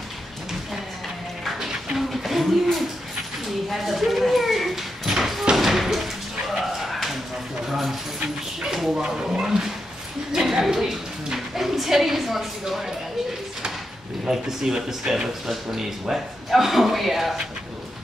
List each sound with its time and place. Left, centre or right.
2.0 s a sound: centre
5.6 s slam: centre
6.4 s a sound: centre
8.2 s dog: centre
8.9 s a woman's voice: centre
14.2 s a woman's voice: centre